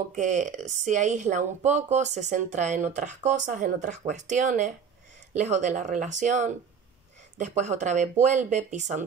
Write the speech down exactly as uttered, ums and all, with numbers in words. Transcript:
Que se aísla un poco, se centra en otras cosas, en otras cuestiones, lejos de la relación. Después otra vez vuelve pisando.